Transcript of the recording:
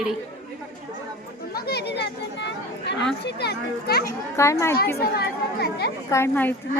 मग घरी जाताना हा? काय माहिती, काय माहिती नाही.